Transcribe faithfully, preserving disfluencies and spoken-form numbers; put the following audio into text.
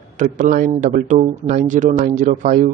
Triple nine double two nine zero nine zero five.